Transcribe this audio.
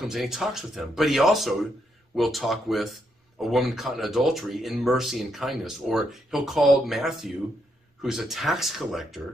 And he talks with them. But he also will talk with a woman caught in adultery in mercy and kindness, or he'll call Matthew, who's a tax collector.